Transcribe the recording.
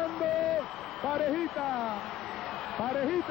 Parejita, parejita.